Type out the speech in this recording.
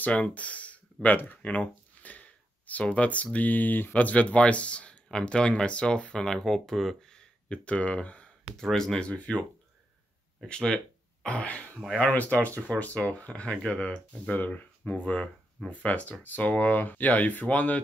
Better, you know. So that's the advice I'm telling myself, and I hope it resonates with you. Actually, my arm starts to hurt, so I better move faster. So yeah, if you want